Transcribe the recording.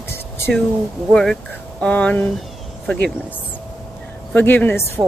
To work on forgiveness. Forgiveness for